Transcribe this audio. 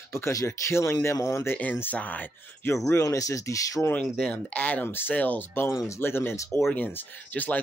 Because you're killing them on the inside. Your realness is destroying them. Atoms, cells, bones, ligaments, organs. Just like